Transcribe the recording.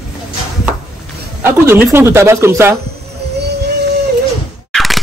À cause de 1000 francs, on te tabasse comme ça.